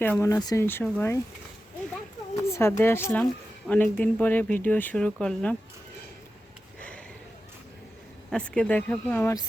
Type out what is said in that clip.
কেমন আছেন সবাই? ছাদে আসলাম, অনেকদিন পরে ভিডিও শুরু করলাম। আজকে দেখাবো আমার।